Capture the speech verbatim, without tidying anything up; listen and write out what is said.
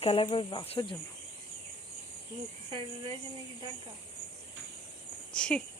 কাল একবার বাসর জামা। মুখ সাইডে রয়েছে নাকি দেখা। ছি।